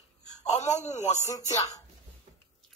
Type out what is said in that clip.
Ọmọwùwọ̀n Cynthia.